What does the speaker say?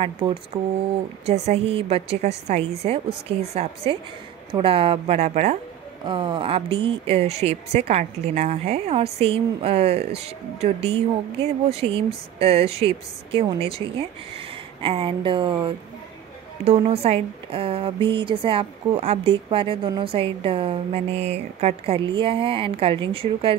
Cardboards को जैसा ही बच्चे का साइज़ है उसके हिसाब से थोड़ा बड़ा बड़ा आप डी शेप से काट लेना है और सेम जो डी होंगे वो सेम शेप्स के होने चाहिए। एंड दोनों साइड भी जैसे आप देख पा रहे हो दोनों साइड मैंने कट कर लिया है एंड कलरिंग शुरू कर।